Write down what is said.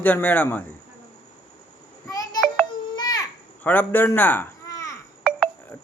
મેળામાંથી? હડપદરના.